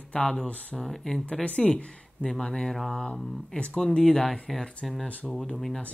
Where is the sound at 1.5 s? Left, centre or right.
Left.